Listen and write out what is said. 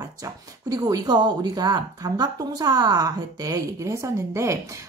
맞죠? 그리고 이거 우리가 감각동사 할 때 얘기를 했었는데.